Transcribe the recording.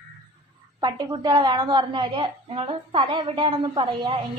പട്ടിക്കുട്ടികളെ വേണമെന്ന് പറഞ്ഞവർ നിങ്ങളുടെ സ്ഥലം എവിടെയാണെന്ന് പറയുക. എങ്കിൽ.